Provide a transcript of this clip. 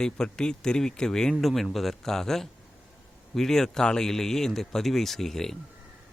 பற்றி தெரிவிக்க வேண்டும் என்பதற்காக விடியற்காலையிலேயே இந்த பதிவை செய்கிறேன்.